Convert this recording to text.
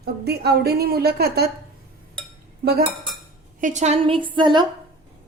अगदी आवडीने मुलं खातात. बघा, हे छान मिक्स झालं.